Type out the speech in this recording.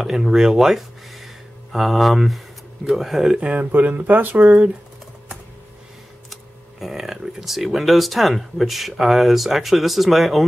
In real life. Go ahead and put in the password. And we can see Windows 10, which is actually, this is my